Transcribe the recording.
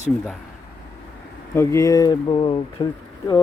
있습니다. 여기에 뭐.